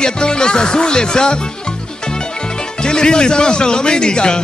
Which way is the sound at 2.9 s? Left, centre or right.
Left.